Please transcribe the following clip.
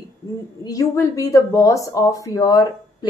You will be the boss of your